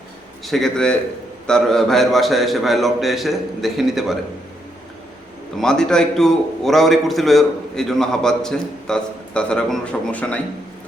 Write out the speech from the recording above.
সেক্ষেত্রে তার ভাইয়ের বাসায় এসে, ভাইয়ের লফটে এসে দেখে নিতে পারে। তো মাদিটা একটু ওড়াউড়ি করছিল, এই জন্য হাঁপাচ্ছে, তাছাড়া কোনো সমস্যা নাই।